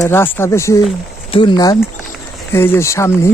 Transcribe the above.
রাস্তা বেশি দূর না, এই যে সামনে।